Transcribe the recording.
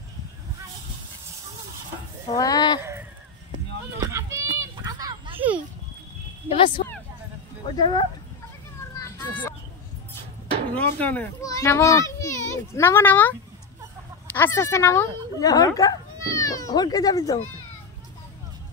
বাহ। এবার নামো নামো নামো, আস্তে আস্তে নামো। হড়কে যাবি তো।